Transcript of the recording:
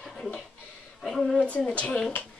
And I don't know what's in the tank.